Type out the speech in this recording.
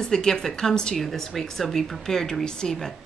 Is the gift that comes to you this week, so be prepared to receive it.